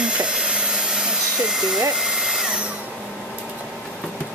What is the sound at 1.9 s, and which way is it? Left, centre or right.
Drill, centre.